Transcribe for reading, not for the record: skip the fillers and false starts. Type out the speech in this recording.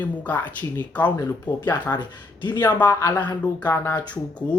မှုကအခြေအနေကောင်းတယ်လို့ဖော်ပြထားတယ်။ဒီနေရာမှာအာလာဟန်ဒိုဂါနာချိုကို